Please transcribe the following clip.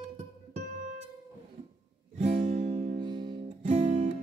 (no speech)